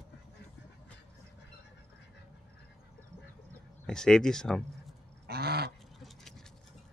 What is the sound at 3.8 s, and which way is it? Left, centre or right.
Speech, centre.